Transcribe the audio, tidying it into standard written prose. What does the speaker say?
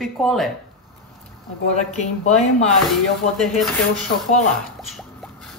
Picolé. Agora aqui em banho-maria eu vou derreter o chocolate.